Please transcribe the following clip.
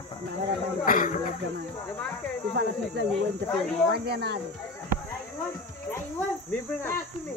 You follow people, you went to play. One day another. Me bring up.